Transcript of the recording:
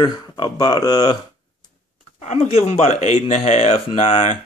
About I'm gonna give them about an 8.5, 9.